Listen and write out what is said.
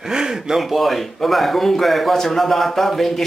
Non puoi. Vabbè, comunque qua c'è una data, 20.